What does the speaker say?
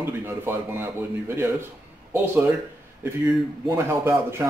To be notified when I upload new videos. Also, if you want to help out the channel,